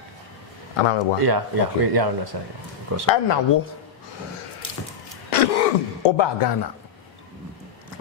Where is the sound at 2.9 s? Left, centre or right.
Right.